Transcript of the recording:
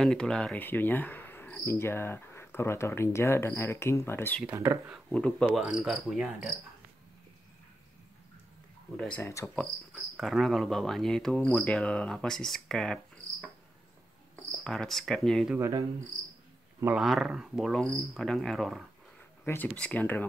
Itulah reviewnya Ninja, karburator Ninja dan RX King pada Suzuki Thunder. Untuk bawaan karbunya ada, udah saya copot karena kalau bawaannya itu model apa sih, skep, karet skepnya itu kadang melar, bolong, kadang error. Oke, cukup sekian, terima